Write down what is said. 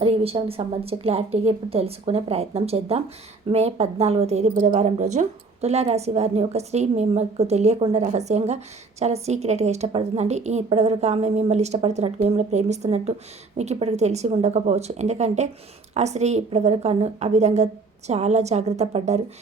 మరి ఈ విషయానికి సంబంధించి క్లారిటీగా ఇప్పుడు తెలుసుకునే ప్రయత్నం చేద్దాం. మే 14వ తేదీ బుధవారం రోజు తులారాశి వారిని ఒక స్త్రీ మిమ్మల్ని తెలియకుండా రహస్యంగా చాలా సీక్రెట్గా ఇష్టపడుతుందండి. ఇప్పటివరకు ఆమె మిమ్మల్ని ఇష్టపడుతున్నట్టు, మిమ్మల్ని ప్రేమిస్తున్నట్టు మీకు ఇప్పటికి తెలిసి ఉండకపోవచ్చు. ఎందుకంటే ఆ స్త్రీ ఇప్పటివరకు ఆ విధంగా చాలా జాగ్రత్త పడ్డారు.